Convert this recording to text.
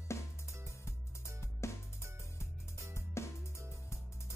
(no speech)